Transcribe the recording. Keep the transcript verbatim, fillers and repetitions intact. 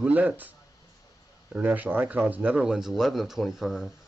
Gullit. International Icons, Netherlands, eleven of twenty-five.